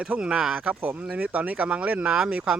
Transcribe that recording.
ทุ่งนาครับผมในนี้ตอนนี้กำลังเล่นน้ำมีความ